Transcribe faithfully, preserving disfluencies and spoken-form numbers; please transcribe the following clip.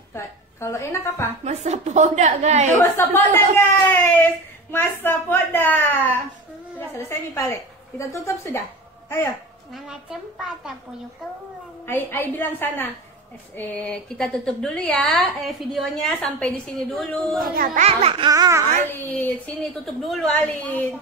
Kalau enak apa? Masa poda, guys. Masa poda, guys. Masa poda. Sudah selesai nih, Pale. Kita tutup sudah. Ayo. Mana tempat puyuh kelan. Ai, ai bilang sana. Eh, kita tutup dulu ya eh, videonya sampai di sini dulu. Alit, sini tutup dulu, Alit.